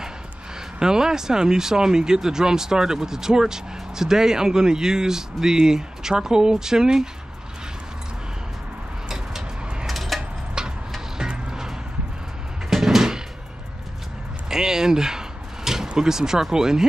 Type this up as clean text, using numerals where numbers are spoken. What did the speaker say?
Now, last time you saw me get the drum started with the torch. Today I'm going to use the charcoal chimney. And we'll get some charcoal in here.